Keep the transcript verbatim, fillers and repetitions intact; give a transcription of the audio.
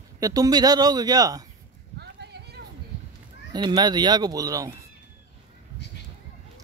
ये तुम भी इधर रहोगे क्या? हाँ, मैं यहीं रहूँगी। नहीं, मैं रिया को बोल रहा हूँ।